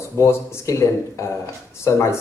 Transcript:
Both skilled and semi.